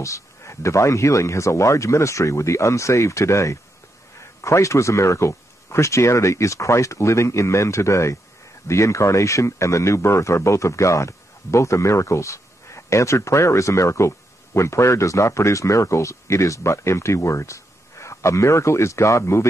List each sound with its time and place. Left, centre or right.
0.0 s speech: left